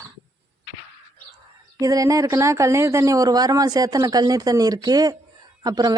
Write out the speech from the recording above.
இதில் என்ன இருக்குன்னா, கழுநீர் தண்ணி ஒரு வாரமாக சேர்த்தன கழுநீர் தண்ணி இருக்குது. அப்புறம்.